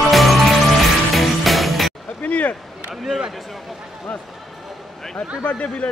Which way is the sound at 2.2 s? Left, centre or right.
Left.